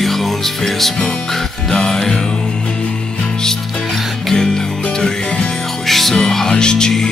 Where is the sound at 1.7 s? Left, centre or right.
Centre.